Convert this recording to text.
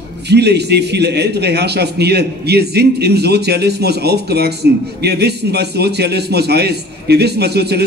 Viele, ich sehe viele ältere Herrschaften hier, wir sind im Sozialismus aufgewachsen. Wir wissen, was Sozialismus heißt. Wir wissen, was Sozialismus